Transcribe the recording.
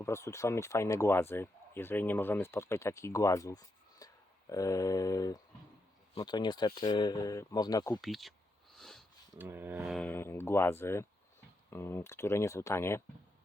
Po prostu trzeba mieć fajne głazy. Jeżeli nie możemy spotkać takich głazów, no to niestety można kupić głazy, które nie są tanie.